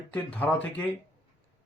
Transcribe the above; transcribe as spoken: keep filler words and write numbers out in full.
ধারা থেকে।